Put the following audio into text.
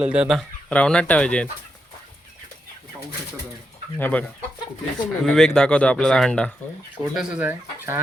ते आता रावणात ठेवायचे आहेत. पाहू शकता तुम्ही. हे बघ, विवेक दाखवतो आपल्याला हंडा. छोटंसंच आहे, छान.